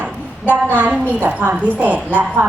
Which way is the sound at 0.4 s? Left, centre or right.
Right.